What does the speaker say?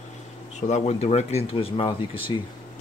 So that went directly into his mouth, you can see.